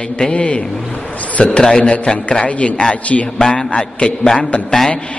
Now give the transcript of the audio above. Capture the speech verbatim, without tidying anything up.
ងទេ។ សត្រូវនៅខាងក្រៅយើងអាចជៀសបាន អាចគេចបាន ប៉ុន្តែ